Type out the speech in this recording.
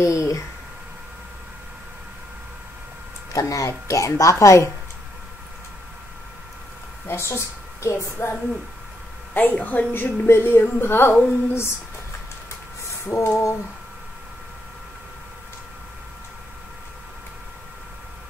Gonna get Mbappe. Let's just give them £800 million for.